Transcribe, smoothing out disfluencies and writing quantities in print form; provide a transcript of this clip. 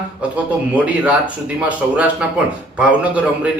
અથવા તો મોડી રાત સુધીમાં સૌરાષ્ટ્રના પણ ભાવનગર, અમરેલી.